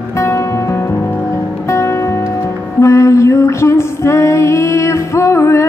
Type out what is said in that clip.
Where you can stay forever.